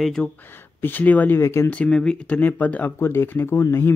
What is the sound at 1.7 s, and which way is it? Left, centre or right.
Speech, centre.